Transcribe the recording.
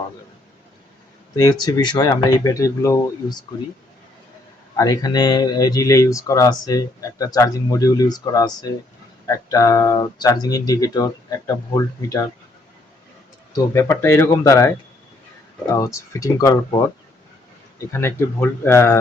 যাবে। তো এই হচ্ছে বিষয়, আমরা এই ব্যাটারিগুলো ইউজ করি। আর এখানে রিলে ইউজ করা আছে, একটা charging module use করা আছে, একটা চার্জিং ইন্ডিকেটর, একটা ভোল্ট মিটার। তো ব্যাপারটা এরকম দাঁড়ায় হচ্ছে ফিটিং করার পর এখানে একটি ভোল্ট।